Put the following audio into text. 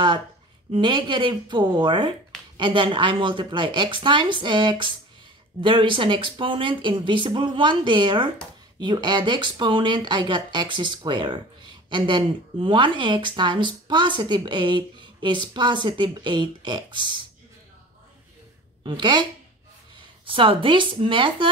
Negative 4, and then I multiply x times x. There is an exponent, invisible 1 there. You add the exponent, I got x squared. And then 1x times positive 8 is positive 8x. Okay? So this method